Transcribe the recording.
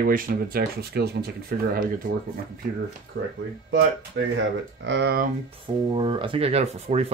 Evaluation of its actual skills once I can figure out how to get to work with my computer correctly. But there you have it. I think I got it for 45.